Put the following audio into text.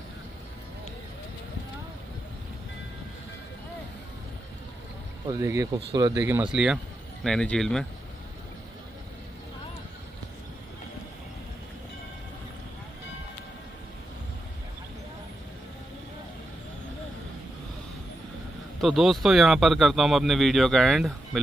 और देखिए खूबसूरत देखिए मछलियाँ नैनी झील में। तो दोस्तों यहाँ पर करता हूँ अपने वीडियो का एंड।